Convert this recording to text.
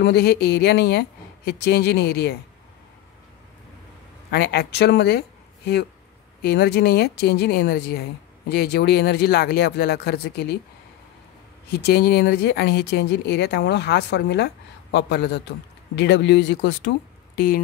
मध्ये हे एरिया नाही आहे, हे change in area आहे आणि ॲक्च्युअलमध्ये हे एनर्जी नाही आहे, change in energy आहे. म्हणजे जेवढी एनर्जी लागली आपल्याला, खर्च केली, ही change in energy आणि हे change in area. त्यामुळं हाच फॉर्म्युला वापरला जातो, dW is equals to T.